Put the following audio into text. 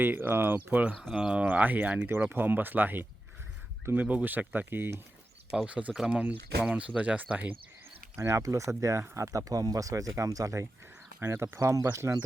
फळ आहे आणि तेवढा फॉर्म बसला आहे. तुम्ही बघू शकता की पावसाचं प्रमाणसुद्धा जास्त आहे आणि आपलं सध्या आता फॉर्म बसवायचं काम चालू आहे आणि आता फॉर्म बसल्यानंतर.